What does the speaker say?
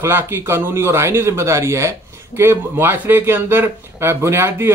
अखलाकी, कानूनी और आइनी जिम्मेदारी है कि मुआशरे के अंदर बुनियादी।